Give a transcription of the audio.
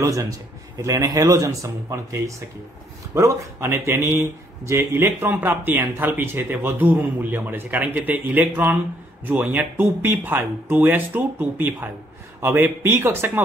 Halogen છે, એટલે એને હેલોજન સમૂહ પણ કહી શકીએ, બરોબર? અને તેની જે ઇલેક્ટ્રોન પ્રાપ્તિ એન્થાલ્પી છે તે વધુ ઋણ મૂલ્ય મળે છે, કારણ કે તે ઇલેક્ટ્રોન, જુઓ અહીંયા 2p5, 2s2 2p5. હવે પી કક્ષકમાં.